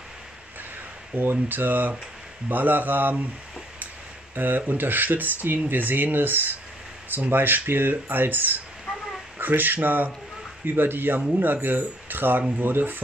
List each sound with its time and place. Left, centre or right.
1.1 s speech: right
4.4 s speech: right